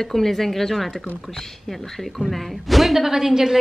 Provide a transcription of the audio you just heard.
لكم les ingrédients، نعطيكم كلشي. يلا خليكم معايا. المهم دابا غادي ندير.